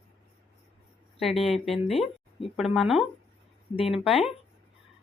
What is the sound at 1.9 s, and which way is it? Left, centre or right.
Speech, centre.